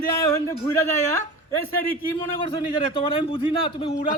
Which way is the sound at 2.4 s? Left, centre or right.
Centre.